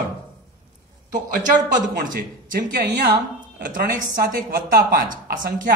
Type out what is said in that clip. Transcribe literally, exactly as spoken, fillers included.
તો અચળ પદ કોણ છે? જેમ કે અહીંયા ત્રણ એક્સ સાથે એક વત્તા પાંચ, આ સંખ્યા.